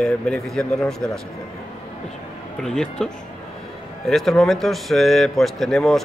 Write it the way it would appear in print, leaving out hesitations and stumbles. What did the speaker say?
Beneficiándonos de la asociación. ¿Proyectos? En estos momentos pues tenemos